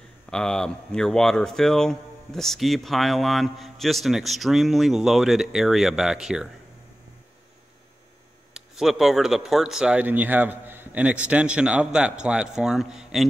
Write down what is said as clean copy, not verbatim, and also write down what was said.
Your water fill, the ski pylon, just an extremely loaded area back here. Flip over to the port side and you have an extension of that platform, and